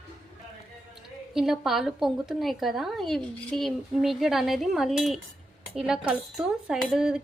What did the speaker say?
ఇలా పాలు పొంగుతున్నాయి కదా, ఇది మీగడ అనేది మళ్ళీ ఇలా కలుపుతూ సైడ్.